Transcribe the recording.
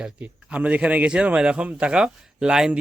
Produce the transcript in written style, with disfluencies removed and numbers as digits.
আর কি। আমরা যেখানে গেছিলাম এরকম তাকাও লাইন।